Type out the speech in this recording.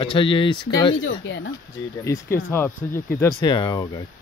अच्छा, ये इसका डैमेज हो गया है ना। जी, इसके हिसाब से ये किधर से आया होगा?